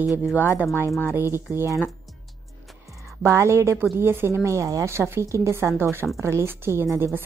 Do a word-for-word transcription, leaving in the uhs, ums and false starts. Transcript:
വിവാദമായി മാറിയിരിക്കുകയാണ്. ബാലയുടെ പുതിയ സിനിമയായ ഷഫീഖിന്റെ സന്തോഷം റിലീസ് ചെയ്യുന്ന ദിവസം.